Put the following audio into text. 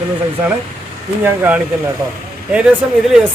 സൈസാണ് ഈ ഞാൻ കാണിക്കുന്നത് കേട്ടോ. ഏകദേശം ഇതിൽ.